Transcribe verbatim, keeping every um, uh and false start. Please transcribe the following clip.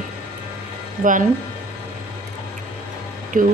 One, two.